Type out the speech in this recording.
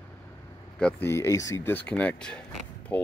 Got the AC disconnect pulled.